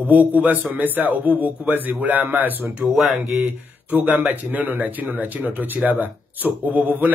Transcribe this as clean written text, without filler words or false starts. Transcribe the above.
Obw'okubasomesa oba obw'okubazibula amaaso nti owange kyogamba kinono na kino na kino tokiraba. So obwo.